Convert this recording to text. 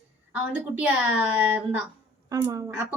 அவன் வந்து குட்டியா இருந்தான். ஆமா ஆமா. அப்ப.